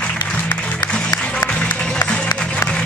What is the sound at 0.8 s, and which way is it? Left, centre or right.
Music, left.